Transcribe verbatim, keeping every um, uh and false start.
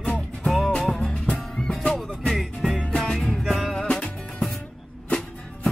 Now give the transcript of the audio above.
のを届けていたいんだ。